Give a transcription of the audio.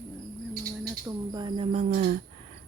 May mga natumba na mga.